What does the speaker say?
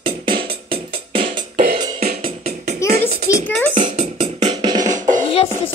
Here are the speakers. Just the